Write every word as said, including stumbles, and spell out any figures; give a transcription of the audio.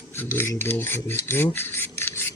Дуже довга різьба.